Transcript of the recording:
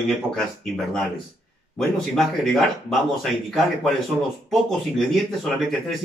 En épocas invernales. Bueno, sin más que agregar, vamos a indicarle cuáles son los pocos ingredientes, solamente tres.